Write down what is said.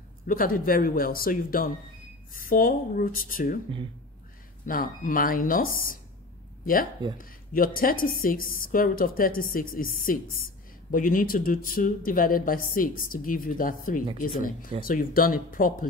Look at it very well. So you've done 4 root 2. Now minus, yeah? Yeah. Your 36, square root of 36 is 6. But you need to do 2 divided by 6 to give you that 3, isn't it? Yeah. So you've done it properly.